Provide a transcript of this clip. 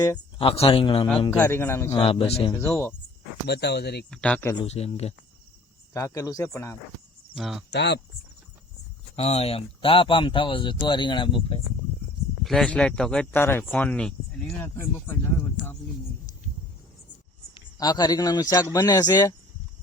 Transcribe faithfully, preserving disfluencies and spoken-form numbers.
આખા રીંગણાનું એમ કે. આખા રીંગણાનું શાક બને હા, બસ એમ. છે. જોવો, બતાવો જરીક. ઢાકેલું છે એમ કે. ઢાકેલું છે પણ આમ હા. તાપ, હા, એમ તાપ આમ થવો જોઈએ તો રીંગણા બફાય. ફ્લેશ લાઈટ તો કઈ તારા ફોન ની. આખા રીંગણાનું શાક બને છે.